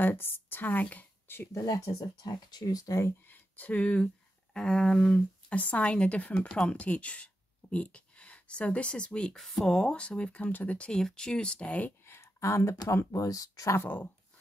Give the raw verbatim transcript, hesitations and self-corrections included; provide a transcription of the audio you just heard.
Words tag, the letters of Tag Tuesday, to um, assign a different prompt each week. So this is week four, so we've come to the T of Tuesday, and the prompt was travel.